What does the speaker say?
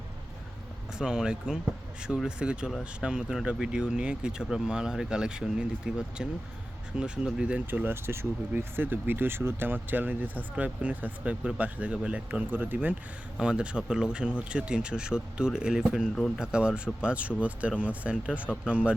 আসসালামু আলাইকুম, শুভ্রেশ থেকে চলে আসলাম নতুন একটা ভিডিও নিয়ে। কিছু আপনার মালহারি কালেকশন নিয়ে দেখতে পাচ্ছেন, সুন্দর সুন্দর ডিজাইন চলে আসছে শুভ ফেব্রিক্সে। তো ভিডিও শুরুতে আমার চ্যানেল যদি সাবস্ক্রাইব করে পাশে থেকে bell icon on করে দিবেন। আমাদের শপের লোকেশন হচ্ছে 370 elephant road, Dhaka 1205, Subhash তেরোমা centre, shop number.